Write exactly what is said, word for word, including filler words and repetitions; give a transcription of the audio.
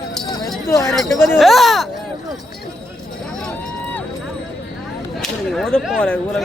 ఎత్తు ఆయన ఎక్కకొద్ది. ఓదపోవాలి. ఊల.